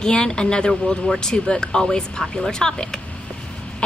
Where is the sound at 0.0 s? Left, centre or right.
Centre.